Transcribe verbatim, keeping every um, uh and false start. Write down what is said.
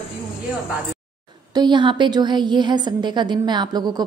होंगे और बाद। तो यहाँ पे जो है ये है संडे का दिन, मैं आप लोगों को।